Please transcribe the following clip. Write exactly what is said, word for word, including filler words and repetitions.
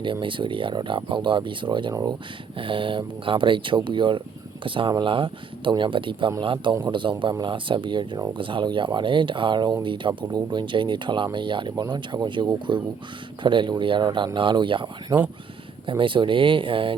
တဲ့မိတ်ဆွေတွေကတော့ဒါပေါက်သွားပြီဆိုတော့ကျွန်တော်တို့အဲငါး break ချုပ်ပြီးတော့ကစားမလားသုံးညပတ်တိပတ်မလားသုံးခုတစ်စုံပတ်မလားဆက်ပြီးတော့ကျွန်တော်တို့ကစားလို့ရပါတယ်အားလုံးဒီဒါဗုဒ္ဓတွင်ချင်းတွေထွက်လာမယ့်ရတယ်ပေါ့နော်ခြောက်ခွန်ရှစ်ကိုခွေးဘူးထွက်တဲ့လူတွေကတော့ဒါနားလို့ရပါတယ်နော်။ကဲမိတ်ဆွေတွေအဲ။